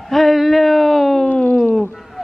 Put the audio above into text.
Hallo.